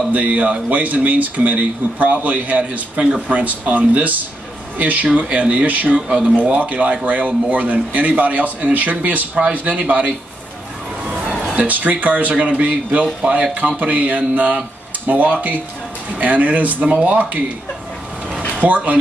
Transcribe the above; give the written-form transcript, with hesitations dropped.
The Ways and Means Committee, who probably had his fingerprints on this issue and the issue of the Milwaukee Light Rail more than anybody else, and it shouldn't be a surprise to anybody that streetcars are going to be built by a company in Milwaukee, and it is the Milwaukee Portland.